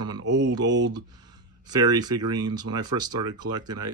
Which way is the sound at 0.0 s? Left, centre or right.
Right.